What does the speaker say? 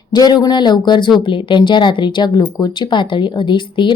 जे रुग्ण लवकर झोपले त्यांच्या रात्रीच्या ग्लुकोजची पातळी अधिक स्थिर.